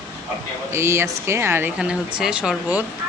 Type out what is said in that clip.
এই আজকে। আর এখানে হচ্ছে শরবত।